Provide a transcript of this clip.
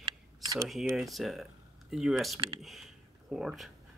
So here is a USB port.